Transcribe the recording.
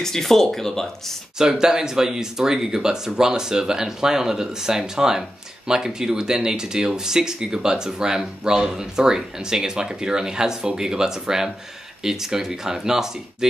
64 kilobytes. So that means if I use 3 gigabytes to run a server and play on it at the same time, my computer would then need to deal with 6 gigabytes of RAM rather than 3, and seeing as my computer only has 4 gigabytes of RAM, it's going to be kind of nasty. The